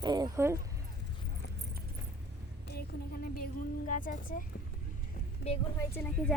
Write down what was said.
এখন এখানে বেগুন গাছ আছে, বেগুন হয়েছে নাকি।